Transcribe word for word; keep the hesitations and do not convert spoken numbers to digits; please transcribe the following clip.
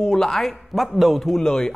Lãi, bắt đầu thu lời.